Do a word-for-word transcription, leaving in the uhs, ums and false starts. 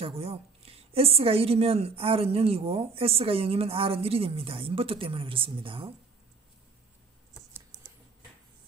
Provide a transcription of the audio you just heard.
자고요. S가 일이면 R은 영이고 S가 영이면 R은 일이 됩니다. 인버터 때문에 그렇습니다.